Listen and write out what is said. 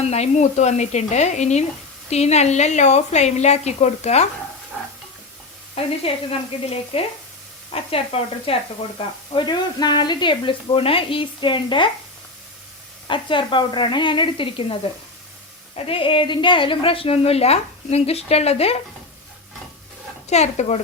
നന്നായി മൂത്ത് വന്നിട്ടുണ്ട്. ഇനി തീ നല്ല ലോ ഫ്ലെയിമിലാക്കി കൊടുക്കുക. അതിനുശേഷം നമുക്കിതിലേക്ക് അച്ചാർ പൗഡർ ചേർത്ത് കൊടുക്കാം. ഒരു 4 ടേബിൾ സ്പൂണ് ഈസ്റ്റേണിന്റെ അച്ചാർ പൗഡറാണ് ഞാൻ എടുത്തിരിക്കുന്നത്. അത് ഏതിന്റെ ആയാലും പ്രശ്നമൊന്നുമില്ല, നിങ്ങൾക്ക് ഇഷ്ടമുള്ളത് ചേർത്ത് കൊടുക്കാം.